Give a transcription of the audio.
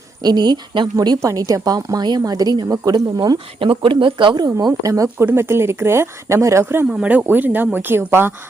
இனி நான் முடிவு பண்ணிட்டேன்ப்பா, மாயா மாதிரி நம்ம குடும்பமும் நம்ம குடும்ப கௌரவமும் நம்ம குடும்பத்தில் இருக்கிற நம்ம ரகுராம் மாமாவோட உயிர் தான் முக்கியம்ப்பா.